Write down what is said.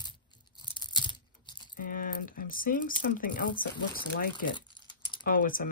And I'm seeing something else that looks like it. Oh, it's a